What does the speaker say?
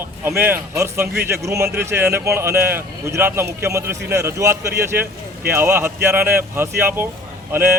અમે હર્ષ સંઘવી જે ગૃહમંત્રી છે એને પણ અને ગુજરાતના મુખ્યમંત્રીશ્રીને રજૂઆત કરીએ છીએ કે આવા હત્યારાને ફાંસી આપો અને.